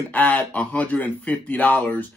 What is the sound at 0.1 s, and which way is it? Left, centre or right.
Speech, left.